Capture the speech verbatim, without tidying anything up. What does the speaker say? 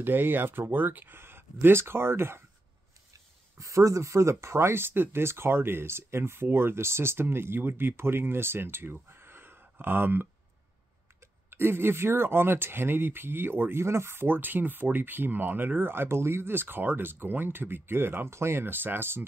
Day after work. This card, for the for the price that this card is and for the system that you would be putting this into, um, if, if you're on a ten eighty p or even a fourteen forty p monitor, I believe this card is going to be good. I'm playing Assassin's